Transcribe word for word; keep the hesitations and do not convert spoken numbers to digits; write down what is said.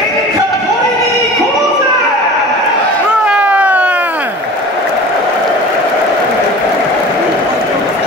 天下取りに行こうぜ。